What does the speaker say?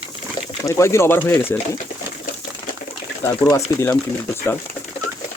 মানে কয়েকদিন ওভার হয়ে গেছে আর কি। তারপরেও আজকে দিলাম কৃমির ডোজটা।